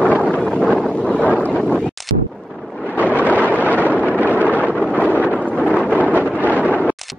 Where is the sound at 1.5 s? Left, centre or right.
Left.